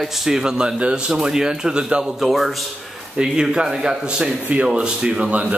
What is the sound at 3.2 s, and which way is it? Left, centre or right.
Speech, centre.